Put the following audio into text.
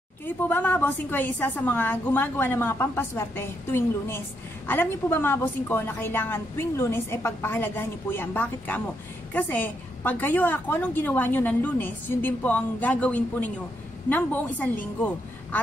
Kayo po ba, mga bossing ko, ay isa sa mga gumagawa ng mga pampaswerte tuwing Lunes? Alam niyo po ba, mga bossing ko, na kailangan tuwing Lunes ay pagpahalagahan niyo po yan? Bakit kamo? Kasi pag kayo, kung anong ginawa niyo ng Lunes, yun din po ang gagawin po ninyo ng buong isang linggo.